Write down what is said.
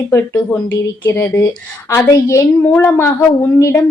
கொண்டிருக்கிறது. அதை என் மூலமாக உன்னிடம்